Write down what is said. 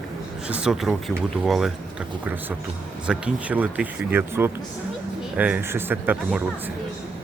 600 років будували таку красоту. Закінчили в 1965 році.